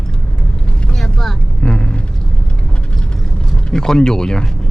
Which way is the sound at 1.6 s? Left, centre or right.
Centre.